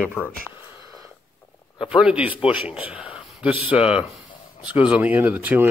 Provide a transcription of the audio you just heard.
Approach. I printed these bushings. This goes on the end of the 2